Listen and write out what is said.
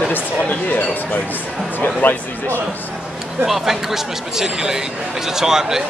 This time of year, I suppose, to get to raise these issues. Well, I think Christmas particularly is a time that